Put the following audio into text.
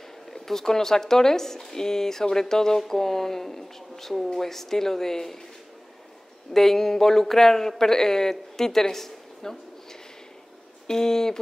Pues con los actores y sobre todo con su estilo de involucrar títeres, ¿no? Y